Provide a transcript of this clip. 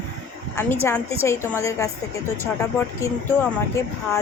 আমি জানতে চাই তোমাদের কাছ থেকে। তো ঝটাপট কিন্তু আমাকে ভালো।